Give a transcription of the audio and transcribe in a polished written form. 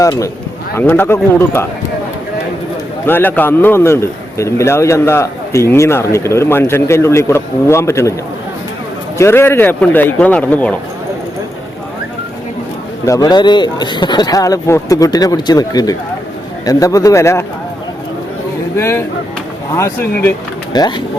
അങ്ങോട്ടൊക്കെ കൂടൂട്ടാ. നല്ല കന്ന് വന്നിട്ടുണ്ട്. പെരുമ്പിലാവ് ചന്ത തിങ്ങി നിറഞ്ഞിരിക്കണ. ഒരു മനുഷ്യൻക്ക് അതിന്റെ ഉള്ളിൽ കൂടെ പോവാൻ പറ്റണില്ല. ചെറിയൊരു ഗ്യാപ്പുണ്ട്, അതിൽ കൂടെ നടന്നു പോകണം. ഇവിടെ ഒരാള് പോത്തുകുട്ടിനെ പിടിച്ച് നിൽക്കുന്നുണ്ട്. എന്താ ഇത് വില? ഇത് ആസ് ഇങ്ങോട്ട്. ഏ?